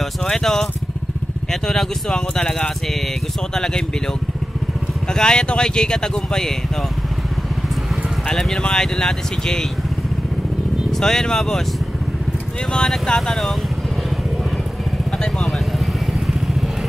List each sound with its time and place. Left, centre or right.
0.2 s speech: centre
5.0 s speech: centre
8.3 s speech: centre
10.9 s speech: centre
12.7 s speech: centre
15.8 s vehicle: centre